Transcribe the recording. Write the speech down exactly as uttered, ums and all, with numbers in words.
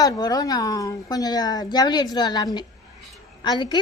போகிறோம், கொஞ்சம் ஜவுளி எடுத்துகிட்டு வரலாம்னு. அதுக்கு.